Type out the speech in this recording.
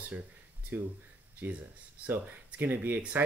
To Jesus. So it's going to be exciting.